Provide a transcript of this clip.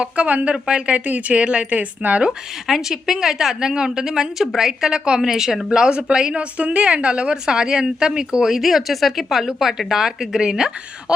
ఒక్క 100 రూపాయలకి అయితే ఈ చీరలు అయితే ఇస్తున్నారు. అండ్ షిప్పింగ్ అయితే అదనంగా ఉంటుంది. మంచి bright colour combination, blouse plain వస్తుంది. And all over sorry అంతా మీకు ఇది వచ్చేసరికి పళ్ళు పాటు డార్క్ గ్రీన్.